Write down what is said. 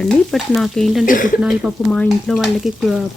But నాకేంటంటే పుట్నాల పప్పు మా ఇంట్లో వాళ్ళకి.